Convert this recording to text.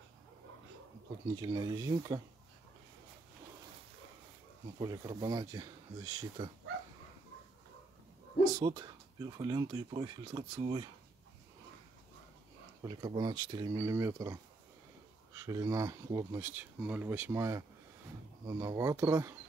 Уплотнительная резинка. На поликарбонате защита сот, перфоленты и профиль торцевой. Поликарбонат 4 мм. Ширина, плотность 0,8 новатора.